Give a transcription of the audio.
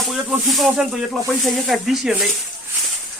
એટલો છૂટો છે ને તો એટલા પૈસા એકાદ દીશે નહીં.